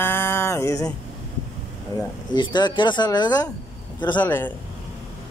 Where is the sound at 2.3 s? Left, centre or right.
Centre.